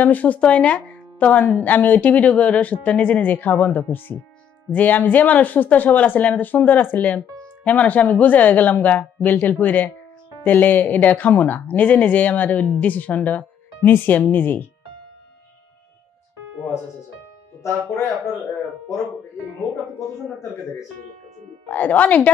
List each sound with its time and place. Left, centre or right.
0.0 s speech: left
21.6 s speech: left